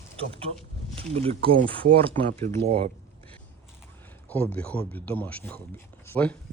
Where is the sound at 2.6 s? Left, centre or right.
Right.